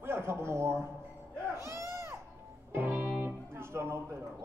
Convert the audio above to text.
We got a couple more. Yeah. We just don't know what they are.